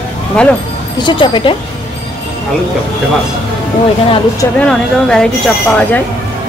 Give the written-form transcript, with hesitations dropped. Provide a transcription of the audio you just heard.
ভালো। কিসের চপ এটা? আলুর চপ ফেমাস। ও, এখানে আলুর চপ, এখানে অনেক রকম ভ্যারাইটি চপ পাওয়া যায়।